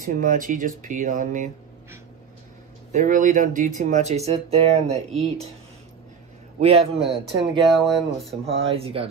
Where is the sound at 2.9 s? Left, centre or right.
Right.